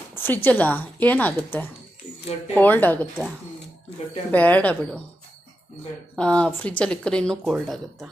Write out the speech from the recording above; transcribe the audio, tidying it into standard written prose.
ಫ್ರಿಜ್ಜಲ್ಲ ಏನಾಗುತ್ತೆ? ಗಟ್ಟಿ. ಕೋಲ್ಡ್ ಆಗುತ್ತೆ. ಗಟ್ಟಿ. ಬೇಡ ಬಿಡು. ಬೇಡ. ಫ್ರಿಜ್ಜಲ್ಲಿ ಇಕ್ಕರೆ ಇನ್ನೂ ಕೋಲ್ಡ್ ಆಗುತ್ತೆ.